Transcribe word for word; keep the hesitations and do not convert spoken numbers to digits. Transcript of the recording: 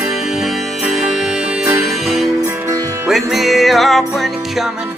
Wake me up when you're coming.